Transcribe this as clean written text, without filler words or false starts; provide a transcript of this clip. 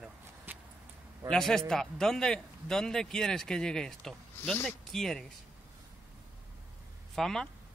La sexta, ¿dónde quieres que llegue esto? ¿Dónde quieres? ¿Fama?